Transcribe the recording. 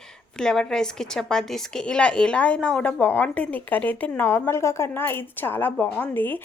Flavour రైస్కి, చపాతీస్కి ఇలా ఎలా అయినా కూడా బాగుంటుంది కర్రీ అయితే. నార్మల్గా కన్నా ఇది చాలా బాగుంది.